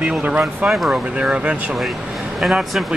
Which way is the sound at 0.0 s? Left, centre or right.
Centre.